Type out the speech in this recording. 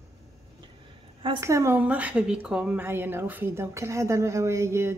عسلامة ومرحبا بكم معايا أنا رفيدة، وكالعادة العوايد.